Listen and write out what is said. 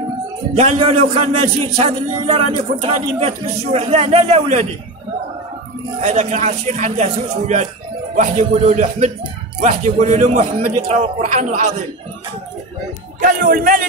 قال له لو كان ما جيتش هذه الليلة راني كنت غادي نبات بالجوع، لا لا لا ولادي. هذاك العشيق عنده زوج ولاد، واحد يقولوا له أحمد، واحد يقولوا له محمد، يقرأ القرآن العظيم. قال له المال.